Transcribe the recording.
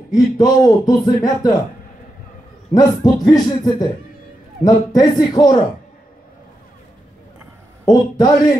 И долу до земята на сподвижниците, на тези хора, отдали.